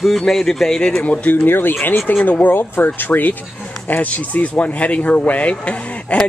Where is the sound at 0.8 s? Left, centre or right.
Left.